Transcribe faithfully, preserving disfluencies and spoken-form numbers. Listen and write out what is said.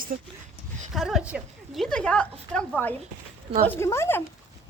Короче, їду я в трамваї. На. Возле мене.